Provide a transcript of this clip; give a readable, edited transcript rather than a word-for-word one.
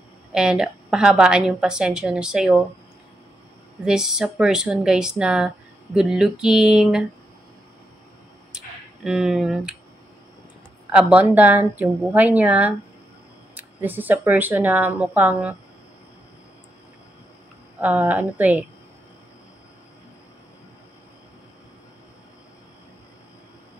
And pahabaan yung pasensya na sa'yo. This is a person, guys, na good looking, abundant yung buhay niya. This is a person na mukhang, ano to eh,